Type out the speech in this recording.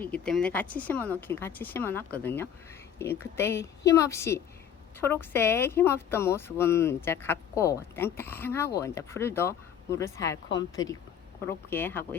이기 때문에 같이 심어 놓긴 같이 심어 놨거든요. 예, 그때 힘없이 초록색 힘없던 모습은 이제 갖고 땡땡하고 이제 풀도 물을 살콤 들이고 그렇게 하고.